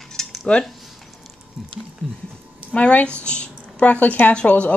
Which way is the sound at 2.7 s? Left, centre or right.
Left.